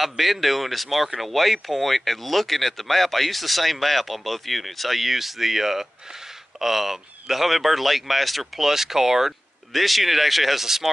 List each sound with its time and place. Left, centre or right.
0.0 s speech: centre